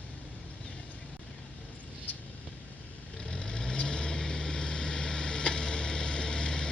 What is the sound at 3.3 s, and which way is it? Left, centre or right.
Vehicle, centre.